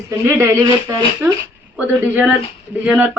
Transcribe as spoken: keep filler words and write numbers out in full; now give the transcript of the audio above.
అండి. Daily wear saris, కొద్దిగా designer designer.